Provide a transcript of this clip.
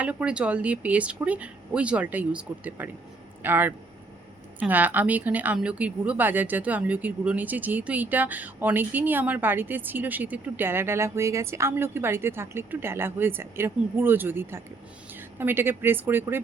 ভালো করে জল দিয়ে পেস্ট করে ওই জলটা ইউজ করতে পারেন। আর আমি এখানে আমলকির গুঁড়ো, বাজারজাত আমলকির গুঁড়ো নিয়েছি। যেহেতু এইটা অনেক দিনই আমার বাড়িতে ছিল, সেহেতু একটু ডেলা ডেলা হয়ে গেছে। আমলকি বাড়িতে থাকলে একটু ডেলা হয়ে যায়, এরকম গুঁড়ো যদি থাকে। আমি এটাকে প্রেস করে করে।